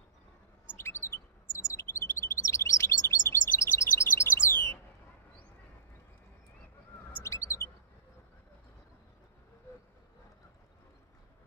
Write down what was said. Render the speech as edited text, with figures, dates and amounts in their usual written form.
(no speech)